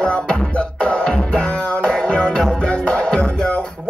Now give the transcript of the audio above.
About to go down and you know just what to do.